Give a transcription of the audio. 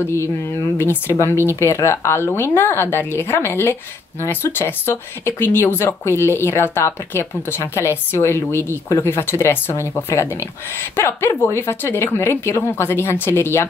Venissero i bambini per Halloween a dargli le caramelle, non è successo e quindi io userò quelle in realtà, perché appunto c'è anche Alessio e lui di quello che vi faccio vedere adesso non gli può fregare di meno. Però per voi vi faccio vedere come riempirlo con cose di cancelleria.